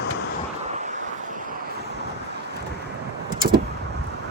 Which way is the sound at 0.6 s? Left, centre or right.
Centre.